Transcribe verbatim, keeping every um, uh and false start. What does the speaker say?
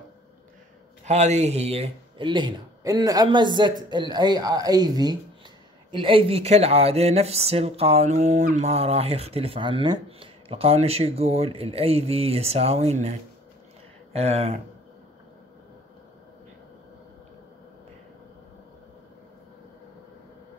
هذه هي اللي هنا. ان اما ال Z ال A V، ال A V كالعادة نفس القانون ما راح يختلف عنه. القانون شو يقول؟ ال A V يساوي لنا آه.